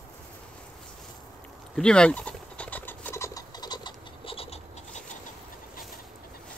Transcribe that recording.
Good mate.